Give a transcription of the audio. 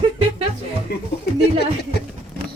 Nilay.